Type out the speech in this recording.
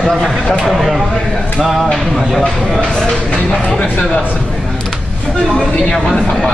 Κάτσε να δούμε. Είναι πού. Εγώ δεν θα πάω.